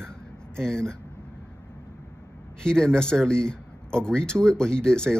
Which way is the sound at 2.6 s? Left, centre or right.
Centre.